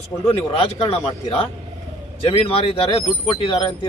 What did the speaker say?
ನೀವು ರಾಜಕಾರಣ ಮಾಡ್ತೀರಾ? ಜಮೀನು ಮಾರಿದ್ದಾರೆ, ದುಡ್ಡು ಕೊಟ್ಟಿದ್ದಾರೆ ಅಂತೀರಾ.